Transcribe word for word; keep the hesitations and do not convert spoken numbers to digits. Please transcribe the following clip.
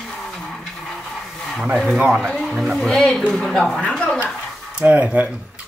Món này hơi ngon này nên là vừa. Ê, đùi còn đỏ lắm không ạ? Đây, vậy.